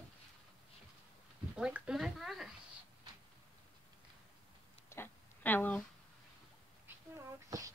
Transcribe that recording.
Like, oh my gosh. Okay. Hello. Hello.